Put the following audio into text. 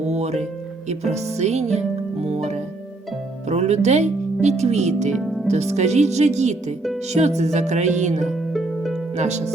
Гори і про синє море, про людей і квіти. То скажіть же, діти, що це за країна? Наша.